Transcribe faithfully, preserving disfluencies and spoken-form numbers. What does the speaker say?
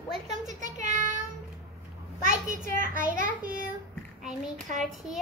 Welcome to the ground. Bye, teacher. I love you. I make heart here.